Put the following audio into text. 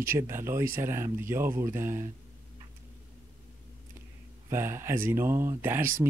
چه بلایی سر همدیگه آوردن و از اینا درس.